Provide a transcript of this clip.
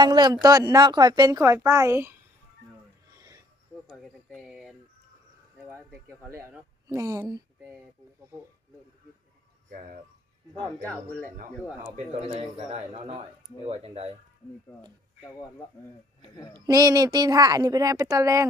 ลังเริ่มต้นเนาะ ค่อยเป็นค่อยไป โอ้ย ข่อยก็ตั้งแต่ ได้ว่าตั้งแต่เกี่ยวข้าวแล้วเนาะ แม่น ตั้งแต่ปลูกข้าวโพดเริ่มชีวิต ก็ พร้อมเจ้าพุ่นแหละเนาะ เอาเป็นตอนแลงก็ได้เนาะน้อย หรือว่าจั่งใด อันนี้ก่อน เจ้าก่อนบ่ เออ เจ้าก่อน นี่ ตีท่านี่ไปได้ไปตอนแลง